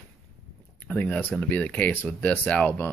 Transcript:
I think that's going to be the case with this album.